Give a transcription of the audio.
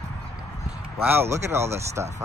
Wow, look at all this stuff.